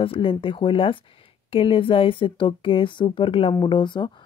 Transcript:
Lentejuelas que les da ese toque súper glamuroso.